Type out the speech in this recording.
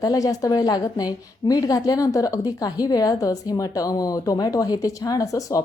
त्याला जास्त वेळ लागत नाही. मीठ घातल्यानंतर अगदी काही वेळातच हे टोमॅटो आहे ते छान असं सॉफ्ट.